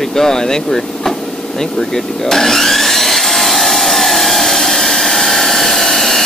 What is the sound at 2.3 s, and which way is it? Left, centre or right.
Wood, centre.